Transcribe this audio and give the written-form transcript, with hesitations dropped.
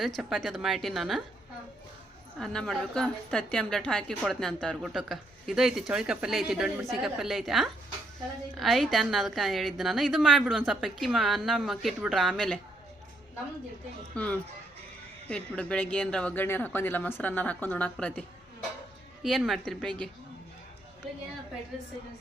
ಚಪಾತಿ ಅದು ಮಾಡಿ ನಾನು ಅನ್ನ ಮಾಡಬೇಕು. ತತ್ತಿ ಆಮ್ಲೆಟ್ ಹಾಕಿ ಕೊಡ್ತೀನಿ ಅಂತ ಅವ್ರಿಗೆ ಊಟಕ್ಕೆ. ಇದು ಐತಿ, ಚೌಳಿಕಾಯಿ ಪಲ್ಯ ಐತಿ, ದೊಡ್ಡ ಮೆಣ್ಸಿನ್ಕಾಯಿ ಪಲ್ಯ ಐತಿ. ಐತೆ ಅನ್ನ. ಅದಕ್ಕೆ ಹೇಳಿದ್ದು ನಾನು. ಇದು ಮಾಡಿಬಿಡು ಒಂದು ಸ್ವಲ್ಪ ಅಕ್ಕಿ ಅನ್ನ ಕಿಟ್ಬಿಡ್ರ ಆಮೇಲೆ. ಇಟ್ಬಿಡು. ಬೆಳಗ್ಗೆ ಏನಾರ ಒಗ್ಗರಣೆ ಹಾಕೊಂಡಿಲ್ಲ, ಮೊಸರನ್ನ ಹಾಕೊಂಡು ಉಣಾಕ್ ಬರತಿ. ಏನು ಮಾಡ್ತೀರಿ ಬೆಳಗ್ಗೆ?